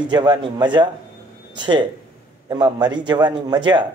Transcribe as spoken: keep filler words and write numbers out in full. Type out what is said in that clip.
જવાની મજા છે. એમાં મરી જવાની મજા.